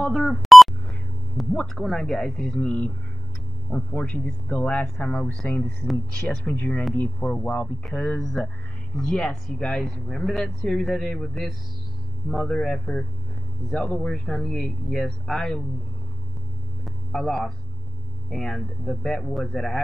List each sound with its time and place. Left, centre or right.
0.0 s a sound: centre
1.3 s speech: centre; by 4.8 s left
4.8 s speech: centre
6.5 s speech: left
8.2 s speech: centre
16.8 s hum: centre
18.3 s speech: centre